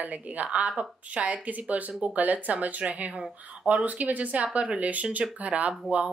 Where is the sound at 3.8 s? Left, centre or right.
Right.